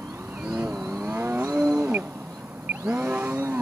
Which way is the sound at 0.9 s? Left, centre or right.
Right.